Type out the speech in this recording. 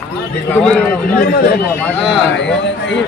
నీకు రవాణా.